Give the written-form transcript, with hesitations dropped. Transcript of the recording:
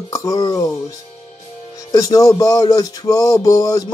Girls. It's not about as trouble as.